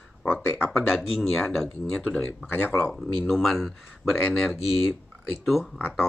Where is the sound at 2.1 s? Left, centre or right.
Left.